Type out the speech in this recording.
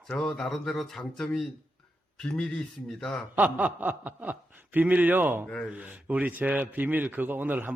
저 나름대로 장점이 비밀이 있습니다. 비밀요? 네, 예. 우리 제 비밀 그거 오늘.